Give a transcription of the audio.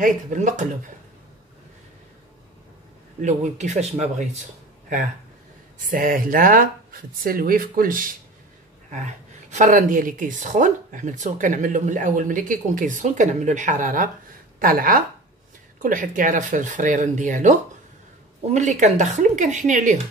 هيدا بالمقلوب، لوي كيفاش ما بغيتو. ها ساهله في التلوي في كلشي. ها الفران ديالي كيسخن، عملتو كنعمل له من الأول ملي كيكون كيسخن كنعملو الحرارة طالعه، كل واحد كيعرف الفريرن ديالو، وملي كندخلهم كنحني عليهم.